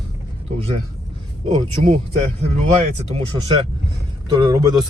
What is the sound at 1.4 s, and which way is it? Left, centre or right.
Speech, right.